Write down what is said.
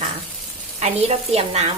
อันนี้เราเตรียมน้ำ